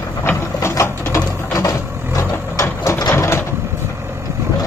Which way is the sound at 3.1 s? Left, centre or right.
Left.